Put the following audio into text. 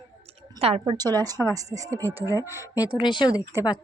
তারপর চলে আসলাম আস্তে আস্তে ভেতরে। ভেতরে এসেও দেখতে পাচ্ছি।